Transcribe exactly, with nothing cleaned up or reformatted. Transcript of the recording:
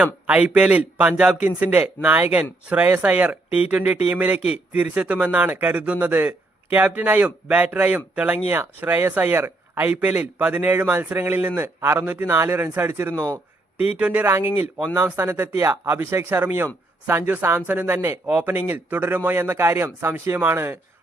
I P എല്ലിൽ പഞ്ചാബ് കിങ്സിന്റെ നായകൻ Shreyas Iyer T twenty ടീമിലേക്ക് തിരിച്ചെത്തുമെന്നാണ് കരുതുന്നത്. ക്യാപ്റ്റനായും ബാറ്ററായും തിളങ്ങിയ ശ്രേയസ് അയ്യർ I P എല്ലിൽ പതിനേഴ് മത്സരങ്ങളിൽ നിന്ന് അറുന്നൂറ്റി നാല് റൺസ് അടിച്ചിരുന്നു. ടി ട്വന്റി റാങ്കിങ്ങിൽ ഒന്നാം സ്ഥാനത്തെത്തിയ അഭിഷേക് ശർമ്മയും സഞ്ജു സാംസണും തന്നെ ഓപ്പണിംഗിൽ തുടരുമോ എന്ന കാര്യം സംശയമാണ്.